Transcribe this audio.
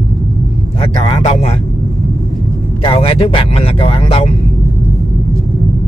Đó, cầu An Đông hả? Cầu ngay trước mặt mình là cầu An Đông.